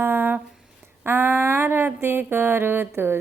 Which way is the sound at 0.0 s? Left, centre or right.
Right.